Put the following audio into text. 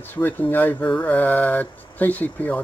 It's working over TCP/IP.